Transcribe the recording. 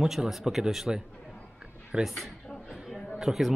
Мучилась, поки дійшли. Христь. Трохи.